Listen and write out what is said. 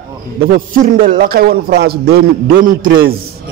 Dafa firndeel la xewoon France 2013.